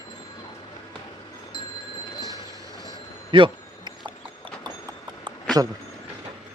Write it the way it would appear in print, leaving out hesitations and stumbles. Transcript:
यो चल.